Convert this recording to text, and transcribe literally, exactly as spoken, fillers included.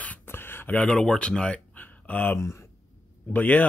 I gotta go to work tonight. Um, but yeah.